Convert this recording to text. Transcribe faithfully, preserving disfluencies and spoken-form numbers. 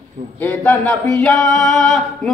एदा नबियां।